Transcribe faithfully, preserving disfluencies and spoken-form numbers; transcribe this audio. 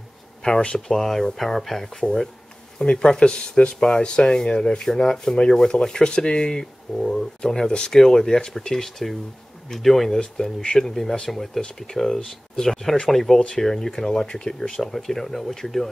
power supply or power pack for it. Let me preface this by saying that if you're not familiar with electricity or don't have the skill or the expertise to be doing this, then you shouldn't be messing with this, because there's a hundred twenty volts here and you can electrocute yourself if you don't know what you're doing.